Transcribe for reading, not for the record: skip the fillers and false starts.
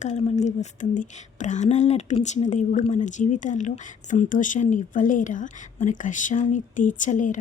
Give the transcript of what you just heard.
కాలం అనేది వస్తుంది. ప్రాణాలను అర్పించిన దేవుడు మన జీవితాల్లో సంతోషాన్ని ఇవ్వలేరా? మన కష్టాల్ని తీర్చలేరా?